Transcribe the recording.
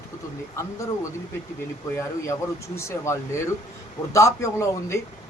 బతుకుతుంది. అందరూ వదిలిపెట్టి వెళ్ళిపోయారు, ఎవరు చూసే వాళ్ళు లేరు, వృద్ధాప్యంలో ఉంది.